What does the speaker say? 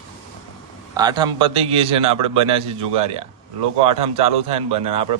આઠમ પતી ગઈ છે ને આપણે બન્યા છીએ જુગારિયા. લોકો આઠમ ચાલુ થાય ને બને, આપણે.